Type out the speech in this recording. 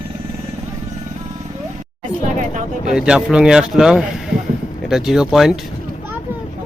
এই জাফলংয়ে আসলাম, এটা 0 পয়েন্ট।